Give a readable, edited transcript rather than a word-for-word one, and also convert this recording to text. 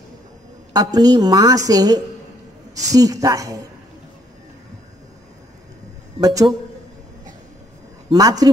अपनी मां से सीखता है। बच्चों, मातृ।